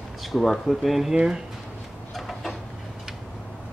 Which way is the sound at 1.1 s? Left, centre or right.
Centre.